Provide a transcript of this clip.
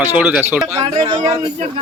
सोडू द्या, सोडू.